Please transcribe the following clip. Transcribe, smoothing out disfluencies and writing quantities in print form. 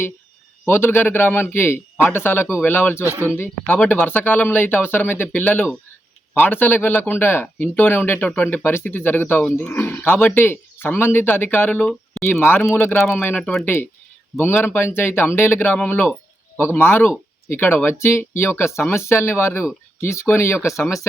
పోతులగారు గ్రామానికి పాఠశాలకు వెళ్ళవలసి వస్తుంది. కాబట్టి వర్షాకాలంలో అయితే అవసరమైతే పిల్లలు పాఠశాలకు వెళ్లకుండా ఇంట్లోనే ఉండేటటువంటి పరిస్థితి జరుగుతూ ఉంది. కాబట్టి సంబంధిత అధికారులు ఈ మారుమూల గ్రామమైనటువంటి బొంగారం పంచాయతీ అండేలు గ్రామంలో ఒక మారు ఇక్కడ వచ్చి ఈ యొక్క సమస్యల్ని వారు తీసుకొని ఈ యొక్క సమస్య.